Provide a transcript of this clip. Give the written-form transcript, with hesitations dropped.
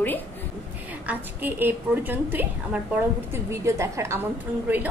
আজকে এই পর্যন্তই। আমার পরবর্তী ভিডিও দেখার আমন্ত্রণ রইল।